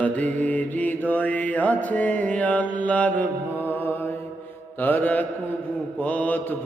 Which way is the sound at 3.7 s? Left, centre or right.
Left.